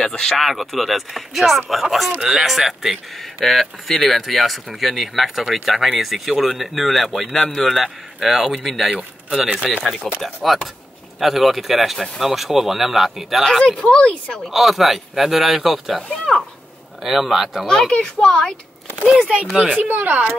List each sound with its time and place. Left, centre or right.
0.0 s speech: centre
0.4 s speech: centre
13.7 s speech: centre
14.4 s speech: centre
16.0 s speech: centre
17.0 s speech: centre
17.6 s speech: centre
19.8 s speech: right